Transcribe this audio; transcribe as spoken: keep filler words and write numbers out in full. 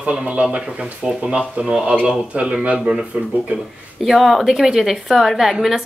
Fall när man landar klockan två på natten och alla hotell i Melbourne är fullbokade. Ja, och det kan vi inte veta i förväg, men alltså.